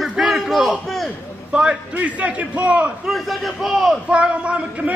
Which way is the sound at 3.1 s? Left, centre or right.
Centre.